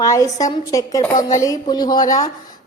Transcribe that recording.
పాయసం, చక్కెర పొంగలి, పులిహోర.